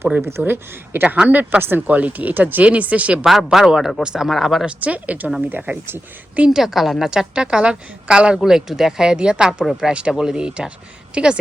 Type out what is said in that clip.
কাপড়ের ভিতরে এটা 100% কোয়ালিটি। এটা যে নিচ্ছে সে বারবার অর্ডার করছে, আমার আবার আসছে, এর জন্য আমি দেখা দিচ্ছি। তিনটা কালার না চারটা কালার, কালারগুলো একটু দেখাইয়া দিয়া তারপরে প্রাইসটা বলে দিই এটার, ঠিক আছে।